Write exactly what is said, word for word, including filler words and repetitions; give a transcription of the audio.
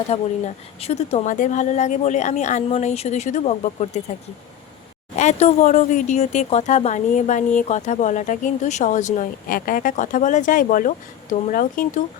কথা বলি না, শুধু তোমাদের ভালো লাগে বলে আমি আনমনেই শুধু শুধু বকবক করতে থাকি। এত বড় ভিডিওতে কথা বানিয়ে বানিয়ে কথা বলাটা কিন্তু সহজ নয়। একা একা কথা বলা যায় বলো? তোমরাও কিন্তু।